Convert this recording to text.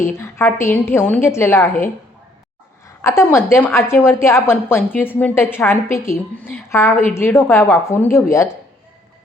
हा टीन ठेवून घेतलेला आहे. आता मध्यम आचेवरती आपण 25 मिनटं छानपैकी हा इडली ढोकळा वाफवून घेऊयात.